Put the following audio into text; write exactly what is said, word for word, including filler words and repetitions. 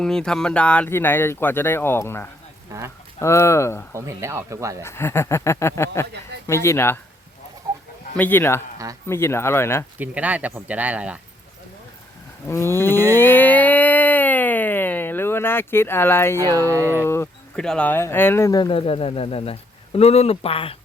นี่ธรรมดาที่ไหนกว่าจะได้ออกนะ ฮะ เออ ผมเห็นได้ออกทุกวันเลย ไม่กินเหรอ ไม่กินเหรอ ฮะ ไม่กินเหรอ อร่อยนะ กินก็ได้แต่ผมจะได้อะไรล่ะ นี่รู้นะคิดอะไรอยู่ คืออะไร เอ้ยนั่นนั่นนั่นนั่นนั่นนั่นนู่นนู่นปลา